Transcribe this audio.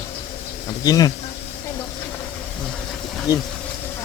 เอาไปกินนู่น กิน.